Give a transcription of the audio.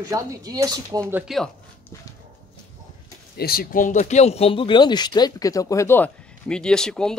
Já medi esse cômodo aqui, ó. Esse cômodo aqui é um cômodo grande, estreito, porque tem um corredor. Medi esse cômodo.